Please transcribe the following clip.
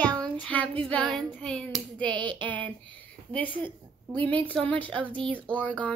Happy Valentine's Day, and we made so much of these origami.